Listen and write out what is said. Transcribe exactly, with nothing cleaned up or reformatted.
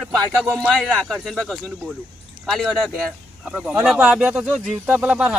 પારકા ગામમાં એટલે આકર્ષણ પર કશું નહીં બોલું, ખાલી ઓર્ડર ઘેર આપણે ગામમાં. અલે પણ આ બે તો જો જીવતા પેલા મારા.